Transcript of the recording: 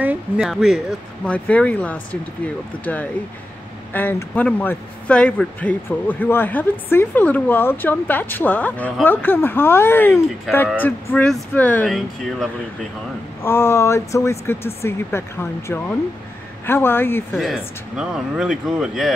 Now with my very last interview of the day and one of my favourite people who I haven't seen for a little while, John Batchelor. Well, hi. Welcome home. Thank you, Caro. Back to Brisbane. Thank you. Lovely to be home. Oh, it's always good to see you back home, John. How are you first? Yeah, no, I'm really good. Yeah.